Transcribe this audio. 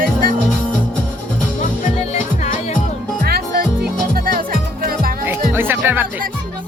ওই চ্যাপ্টার বাদ দে।